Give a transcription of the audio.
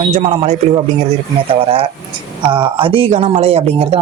கொஞ்சமான மழைப்பொழிவு அப்படிங்கிறது இருக்குமே தவிர அதி கனமழை அப்படிங்கிறது.